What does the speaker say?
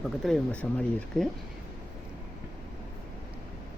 பக்கத்தில் இவங்க சமாதி இருக்குது.